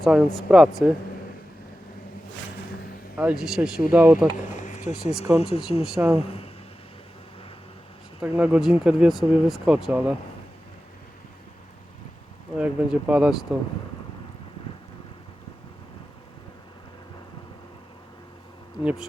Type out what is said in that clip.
Wracając z pracy, ale dzisiaj się udało tak wcześniej skończyć i myślałem, że tak na godzinkę, dwie sobie wyskoczę, ale no jak będzie padać, to nie.